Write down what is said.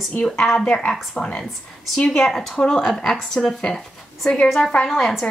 You add their exponents. So you get a total of x to the fifth. So here's our final answer.